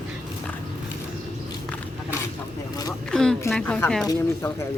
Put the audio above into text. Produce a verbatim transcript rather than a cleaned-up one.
พากันนั่งสองแถวมาเนาะ อืมนางของแถว ยังมีสองแถวอยู่.